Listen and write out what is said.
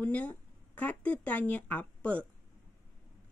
Guna kata tanya apa.